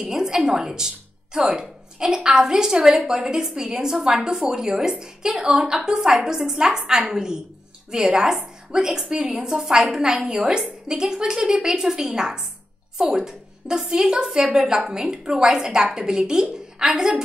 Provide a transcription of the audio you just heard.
And knowledge. Third, an average developer with experience of 1 to 4 years can earn up to 5 to 6 lakhs annually, whereas with experience of 5 to 9 years, they can quickly be paid 15 lakhs. Fourth, the field of web development provides adaptability and is a